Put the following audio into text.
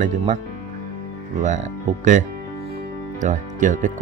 Layer Mask và ok. Rồi chờ kết quả.